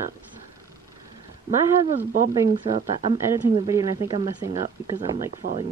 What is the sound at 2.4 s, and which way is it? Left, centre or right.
Speech, centre.